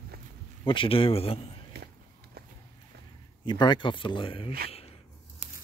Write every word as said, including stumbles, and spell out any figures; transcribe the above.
What you do with it, you break off the leaves.